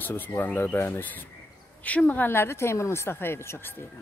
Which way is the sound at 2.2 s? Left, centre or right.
Left.